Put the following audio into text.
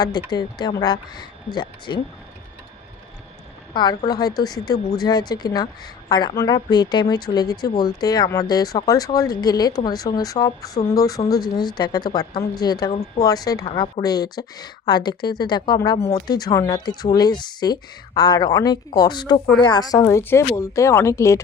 দেখতে দেখতে আমরা যাচ্ছি। পাহাড়গুলো হয়তো শীতে বোঝা যাচ্ছে কিনা। আর আমরা বে টাইমে চলে গেছি বলতে আমাদের সকাল সকাল গেলে তোমাদের সঙ্গে সব সুন্দর সুন্দর জিনিস দেখাতে পারতাম, যেহেতু এখন কুয়াশায় ঢাকা পড়ে গেছে। আর দেখতে দেখতে দেখো আমরা মতি ঝর্ণাতে চলে এসেছি। আর অনেক কষ্ট করে আসা হয়েছে বলতে অনেক লেট।